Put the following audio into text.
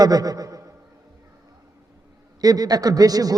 হবে এক বেশি।